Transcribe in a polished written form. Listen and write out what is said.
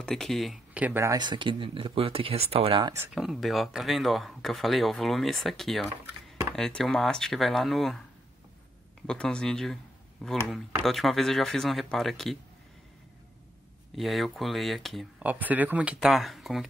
Vou ter que quebrar isso aqui, depois vou ter que restaurar. Isso aqui é um BO. Tá vendo, ó, o que eu falei? Ó, o volume é isso aqui, ó. Aí tem uma haste que vai lá no botãozinho de volume. Da última vez eu já fiz um reparo aqui. E aí eu colei aqui. Ó, pra você ver como que tá.